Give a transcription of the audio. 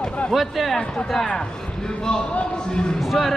Вот так, туда. Все.